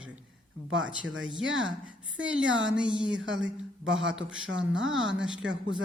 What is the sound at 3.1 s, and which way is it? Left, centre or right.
Speech, right.